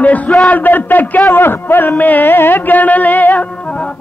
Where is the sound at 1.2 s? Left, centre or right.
Left.